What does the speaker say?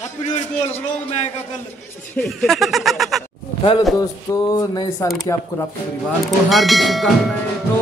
Hello दोस्तों, नए साल की आपको और आपके परिवार को हार्दिक शुभकामनाएं। तो।